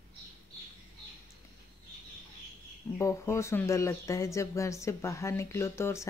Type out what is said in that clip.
बहुत सुंदर लगता है जब घर से बाहर निकलो तो और।